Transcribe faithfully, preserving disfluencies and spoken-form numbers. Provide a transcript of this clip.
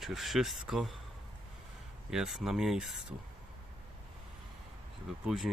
Czy wszystko jest na miejscu. Żeby później